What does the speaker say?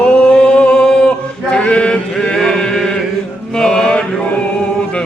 Ответи на люди.